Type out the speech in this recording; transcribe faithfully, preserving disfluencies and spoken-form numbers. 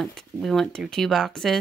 We went through two boxes.